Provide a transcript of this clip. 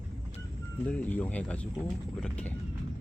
이용해 가지고 이렇게.